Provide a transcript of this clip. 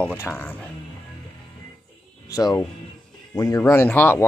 All the time. So when you're running hot